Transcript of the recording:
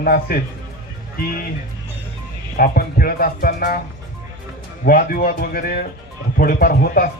असेल की आपण खेळत असताना वादविवाद वगैरे थोडेफार होत असतात.